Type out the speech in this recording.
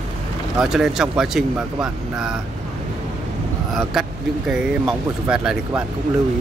Đó, cho nên trong quá trình mà các bạn cắt những cái móng của chú vẹt này thì các bạn cũng lưu ý.